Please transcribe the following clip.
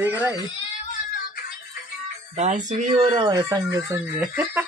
देख रहे, डांस भी हो रहा है संग संग।